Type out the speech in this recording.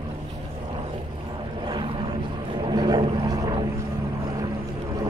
(no speech)